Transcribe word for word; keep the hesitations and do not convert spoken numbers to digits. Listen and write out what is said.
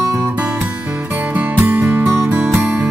(no speech)